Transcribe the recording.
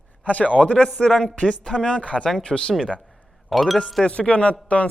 사실 어드레스랑 비슷하면 가장 좋습니다. 어드레스 때 숙여놨던